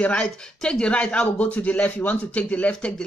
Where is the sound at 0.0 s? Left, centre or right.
Left.